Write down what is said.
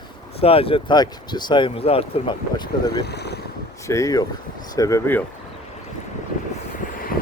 Sadece takipçi sayımızı artırmak. Başka da bir şeyi yok. Sebebi yok.